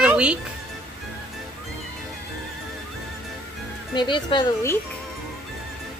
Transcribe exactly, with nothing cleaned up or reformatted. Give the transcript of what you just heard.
The week? Maybe it's by the week?